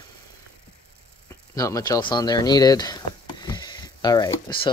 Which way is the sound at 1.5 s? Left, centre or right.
Centre.